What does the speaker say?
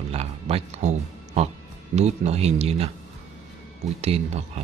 Là back home, hoặc nút nó hình như nào, mũi tên hoặc là.